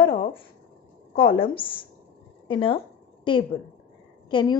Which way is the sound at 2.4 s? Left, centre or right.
Left.